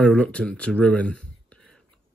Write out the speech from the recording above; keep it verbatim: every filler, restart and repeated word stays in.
Very reluctant to ruin